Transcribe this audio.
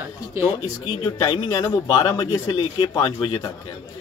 तो इसकी जो टाइमिंग है ना, वो 12 बजे से लेके 5 बजे तक है।